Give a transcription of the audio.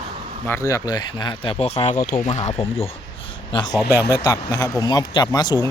มาเลือกเลยนะฮะแต่พ่อค้าก็โทรมาหาผมอยู่ นะขอแบ่งไปตัดนะครับผมเอาจับมาสูง